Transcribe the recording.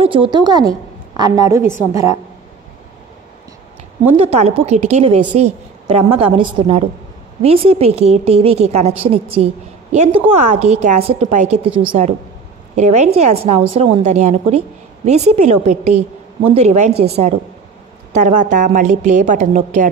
చూతూగాని అన్నాడు విశ్వంభర. ముందు తలుపు కిటికీలు వేసి బ్రహ్మ గమనిస్తున్నాడు. వీసీపీకి టీవీకి కనెక్షన్ ఇచ్చి ఎందుకో ఆగి క్యాసెట్ పైకెత్తి చూశాడు. రివైండ్ చేయాల్సిన అవసరం ఉందని అనుకుని వీసీపీలో పెట్టి ముందు రివైండ్ చేశాడు. తర్వాత మళ్ళీ ప్లే బటన్ నొక్కాడు.